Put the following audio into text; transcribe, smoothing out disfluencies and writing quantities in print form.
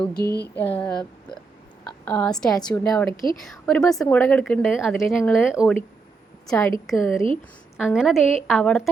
യോഗി ആ സ്റ്റാച്യൂവിന്റെ അവിടേക്ക് ഒരു ബസ്സും കൂടെ കിടക്കുന്നുണ്ട്. അതിൽ ഞങ്ങൾ ഓടി ചാടി കയറി. അങ്ങനെ ദേ അവിടുത്തെ.